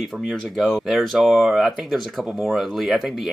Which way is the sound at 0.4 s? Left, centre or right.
Centre.